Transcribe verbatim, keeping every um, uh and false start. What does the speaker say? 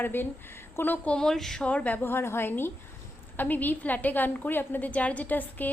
পারবেন, কোনো কোমল স্বর ব্যবহার হয়নি। আমি বি ফ্ল্যাটে গান করি, আপনাদের যার যেটা স্কেল।